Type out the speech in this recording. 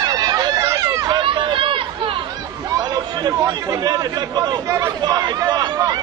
Cercalo, cercalo! Falla uscire pulita, bene Giacomo, è qua, è qua!